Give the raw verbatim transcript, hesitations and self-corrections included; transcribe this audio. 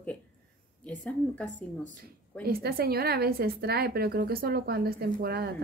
Esa casi no se encuentra. Esta señora a veces trae, pero creo que solo cuando es temporada.